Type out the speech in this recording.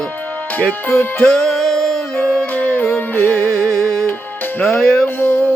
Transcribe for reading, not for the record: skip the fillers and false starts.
깨끗하게 되었네. 나의.